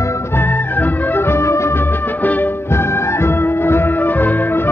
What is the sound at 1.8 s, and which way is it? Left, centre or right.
Music, left.